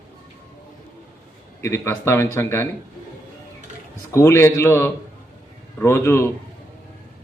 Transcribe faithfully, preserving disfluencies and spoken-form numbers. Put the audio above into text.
ఇది ప్రస్తావించాం. కానీ స్కూల్ ఏజ్లో రోజు.